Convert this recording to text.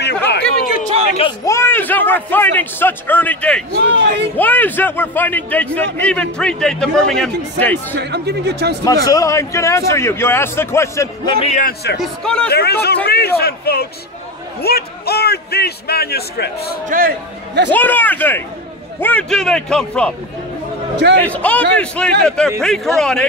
You why. I'm giving you a chance. Because why is it we're finding such early dates? Why? Why is it we're finding dates that even predate the Birmingham dates? Jay, I'm giving you a chance to learn. Mansoor, I'm going to answer you. You asked the question, let me answer. The scholars There is a reason, folks. What are these manuscripts? Jay, what are they? Where do they come from? Jay, it's obviously that they're pre-Quranic.